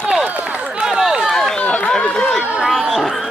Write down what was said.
I'm having the same problem.